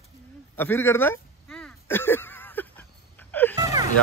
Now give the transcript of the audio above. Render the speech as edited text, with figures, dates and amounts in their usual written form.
अब फिर करना है? हाँ।